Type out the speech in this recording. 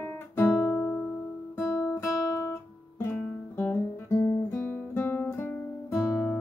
(no speech)